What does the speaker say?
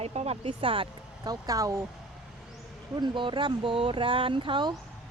ประวัติศาสตร์เก่าๆ รุ่นโบราณโบราณเขา